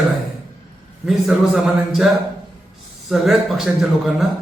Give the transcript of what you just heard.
नाही. मी सर्वसामान्यांच्या सगळ्याच पक्षांच्या लोकांना.